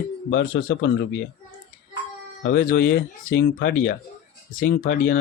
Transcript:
1256 રૂપિયા. હવે જોઈએ સિંગ ફાડિયા. સિંગ ફાડિયાના.